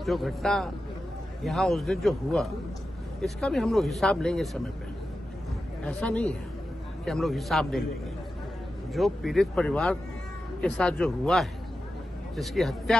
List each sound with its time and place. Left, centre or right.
0.0 s speech: centre
5.9 s speech: centre
8.9 s speech: centre